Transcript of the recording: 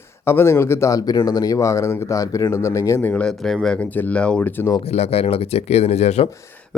അപ്പോൾ നിങ്ങൾക്ക് താല്പര്യം ഉണ്ടെന്നുണ്ടെങ്കിൽ, വാഹനം നിങ്ങൾക്ക് താല്പര്യം ഉണ്ടെന്നുണ്ടെങ്കിൽ നിങ്ങൾ എത്രയും വേഗം ചെല്ലുക, ഓടിച്ച് നോക്കുക, എല്ലാ കാര്യങ്ങളൊക്കെ ചെക്ക് ചെയ്തതിന് ശേഷം.